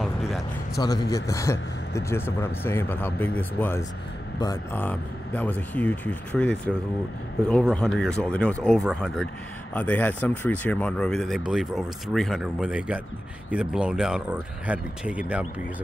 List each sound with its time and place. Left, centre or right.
0.0 s music: centre
0.7 s a man's voice: centre